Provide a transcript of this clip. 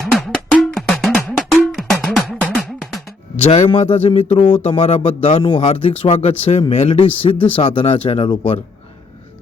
જય માતાજી મિત્રો, તમારા બધાનું હાર્દિક સ્વાગત છે મેલડી સિદ્ધ સાધના ચેનલ ઉપર.